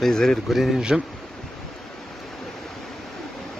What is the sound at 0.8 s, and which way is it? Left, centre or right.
Speech, centre.